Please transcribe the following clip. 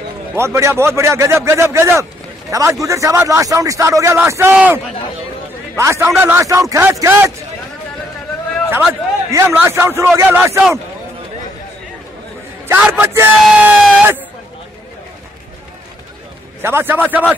बहुत बढ़िया, बहुत बढ़िया, गजब गजब गजब, शाबाश गुजर, शाबाश। Last round start हो गया, last round, last round है, लास्ट राउंड, खेच खेच, शाबाश PM. Last round शुरू हो गया, लास्ट राउंड 4:25, शाबाश शाबाश शाबाश।